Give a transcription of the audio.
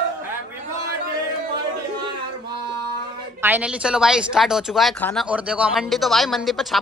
Finally चलो भाई start हो चुका है खाना। और देखो मंडी तो भाई मंदी पे छाप।